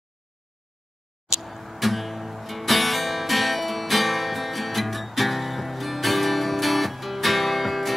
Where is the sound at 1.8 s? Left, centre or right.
Centre.